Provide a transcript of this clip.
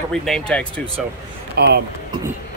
Read name tags too. So.